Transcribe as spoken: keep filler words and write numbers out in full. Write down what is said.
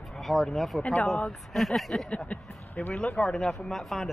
hard enough, we'll And probably... dogs. Yeah. If we look hard enough, we might find a